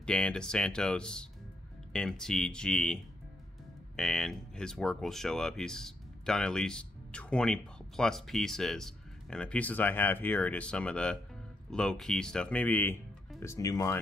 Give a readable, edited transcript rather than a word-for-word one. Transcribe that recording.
Dan DeSantos MTG, and his work will show up. He's done at least 20 plus pieces, and the pieces I have here are just some of the low-key stuff. Maybe this